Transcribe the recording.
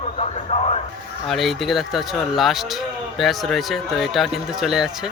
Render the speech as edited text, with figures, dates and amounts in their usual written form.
আর এই দিকে দেখতে পাচ্ছ লাস্ট ব্যাচ রয়েছে, তো এটা কিন্তু চলে যাচ্ছে।